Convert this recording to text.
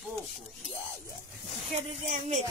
Pouco.